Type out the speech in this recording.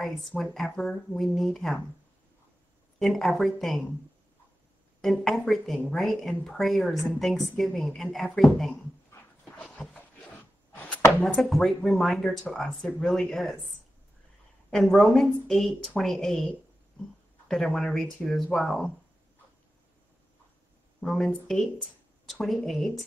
Whenever we need him. In everything. In everything, right? In prayers and thanksgiving and everything. And that's a great reminder to us. It really is. And Romans 8:28 that I want to read to you as well. Romans 8:28.